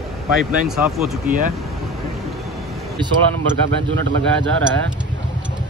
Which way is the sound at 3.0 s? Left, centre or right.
Centre.